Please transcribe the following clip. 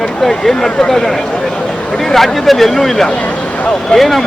ಏನು ನಡ್ಕೋತಾ ಇದ್ದಾನೆ, ಇಡೀ ರಾಜ್ಯದಲ್ಲಿ ಎಲ್ಲೂ ಇಲ್ಲ. ಏನು.